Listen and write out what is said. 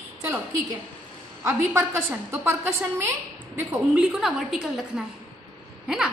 चलो ठीक है, अभी परकशन। तो परकशन में देखो उंगली को ना वर्टिकल रखना है, है ना।